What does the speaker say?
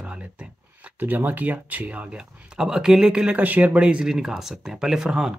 लगा लेते हैं। तो जमा किया, 6 आ गया। अब अकेले अकेले का शेयर बड़े इजीली निकाल सकते हैं। पहले फरहान।